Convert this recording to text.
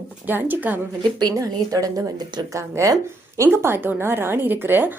ஜான்சிகாவும் வந்து பின்னாலேயே தொடர்ந்து வந்துட்டு இருக்காங்க. இங்க பார்த்தோம்னா ராணி இருக்கிற